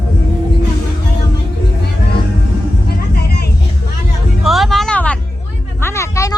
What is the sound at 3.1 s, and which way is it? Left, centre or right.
Vehicle, left.